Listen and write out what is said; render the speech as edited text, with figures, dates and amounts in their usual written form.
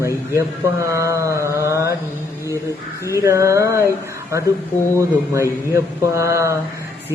ஐயப்பா, நீ இருக்கிறாய் அது போதும் ஐயப்பா.